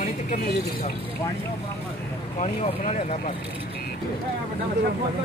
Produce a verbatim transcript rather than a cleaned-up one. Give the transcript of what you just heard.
پانی تک نہیں اجے دتا۔ پانی اوہ اپنا پانی اوہ اپنا لیاندا بھر کے۔